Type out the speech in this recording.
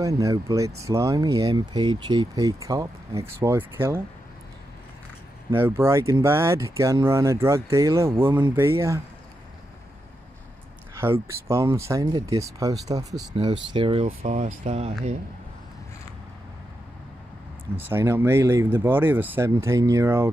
No Blitz Limey, MP, GP cop, ex-wife killer. No Breaking Bad, gun runner, drug dealer, woman beater. Hoax bomb sender, disc post office, no serial fire starter here. And say not me leaving the body of a 17-year-old.